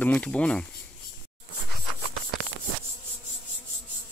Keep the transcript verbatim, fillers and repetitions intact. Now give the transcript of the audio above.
Muito bom não.